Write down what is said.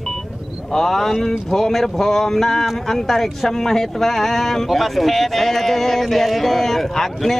ఓం భూమిర్భూమ్నాం అంతరిక్షం మహిత్వా అగ్ని.